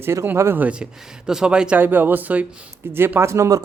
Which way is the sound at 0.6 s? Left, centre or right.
Centre.